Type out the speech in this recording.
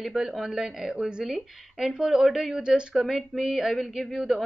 Available online easily. And for order you just comment me, I will give you the